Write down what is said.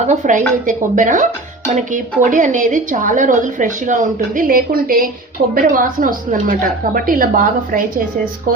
బాగా ఫ్రై అయితే కొబ్బరి మనకి పొడి అనేది చాలా రోజులు ఫ్రెష్గా ఉంటుంది, లేకుంటే కొబ్బరి వాసన వస్తుందన్నమాట. కాబట్టి ఇలా బాగా ఫ్రై చేసేసుకో.